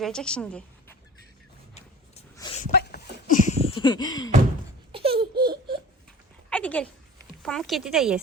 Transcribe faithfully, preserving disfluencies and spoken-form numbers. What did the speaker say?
Verecek şimdi. Bak. Hadi gel. Pamuk kedi de yesin.